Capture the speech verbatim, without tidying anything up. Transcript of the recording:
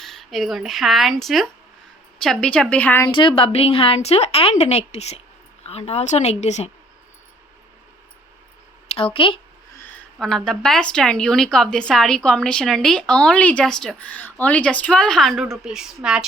ఇదిగోండి hands, chubby chubby hands, bubbling hands and neck design, and also neck design. Okay, one of the best and unique of the saree combination అండి. Only just only just twelve hundred rupees match.